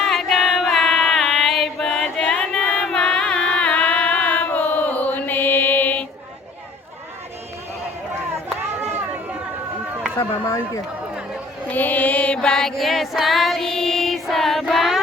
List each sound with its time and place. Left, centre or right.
0.0 s choir: centre
2.2 s a sound: centre
3.5 s chant: left
10.2 s speech: left
11.7 s music: left; by 14.6 s centre
14.7 s a sound: centre